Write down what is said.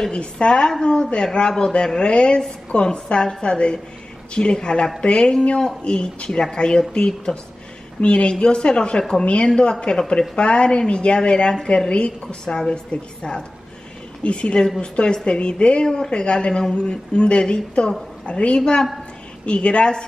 El guisado de rabo de res con salsa de chile jalapeño y chilacayotitos. Miren, yo se los recomiendo a que lo preparen y ya verán qué rico sabe este guisado. Y si les gustó este video, regálenme un dedito arriba y gracias.